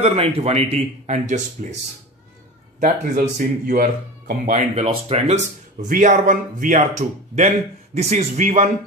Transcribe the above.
Another 90, 180, and just place. That results in your combined velocity triangles VR1, VR2. Then this is V1,